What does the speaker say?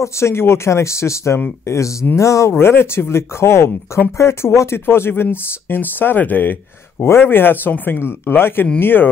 Svartsengi volcanic system is now relatively calm compared to what it was even in Saturday, where we had something like a near